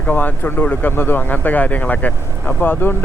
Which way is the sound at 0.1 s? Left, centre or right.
Left.